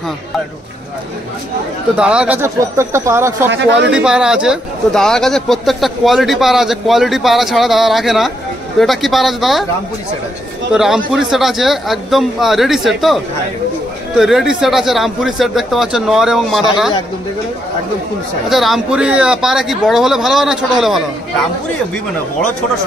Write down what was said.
হ্যাঁ, তো দাদার কাছে প্রত্যেকটা পায়রা সব কোয়ালিটি পায়রা আছে। তো দাদার কাছে প্রত্যেকটা কোয়ালিটি পায়রা আছে, কোয়ালিটি পায়রা ছাড়া দাদা রাখে না। তো এটা কি পায়রা আছে দাদা? রামপুরি সেট আছে। তো রামপুরি সেট আছে, একদম রেডি সেট। তো রেডি সেট আছে, রামপুরি সেট দেখতে পাচ্ছেন, নর এবং মাদাটা একদম দেখে একদম ফুল সাইজ। আচ্ছা, রামপুরি পায়রা কি বড় হলে ভালো হয় না ছোট হলে ভালো হয়? রামপুরি বিভিন্ন বড় ছোট।